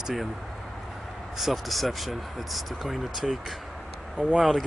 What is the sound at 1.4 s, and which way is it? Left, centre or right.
Speech, centre.